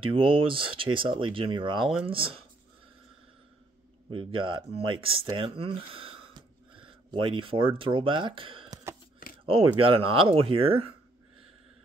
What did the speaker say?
Duos, Chase Utley, Jimmy Rollins. We've got Mike Stanton, Whitey Ford throwback. Oh, we've got an auto here.